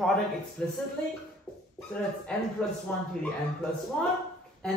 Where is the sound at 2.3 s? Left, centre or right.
Centre.